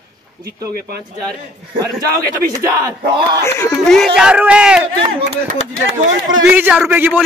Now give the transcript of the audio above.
जीतोगे 5000 और जाओगे तो 20,000। 20,000 रुपए, 20,000 रुपए की बोली।